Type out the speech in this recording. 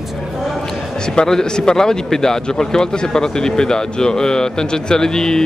Si parlava di pedaggio, qualche volta si è parlato di pedaggio, tangenziale di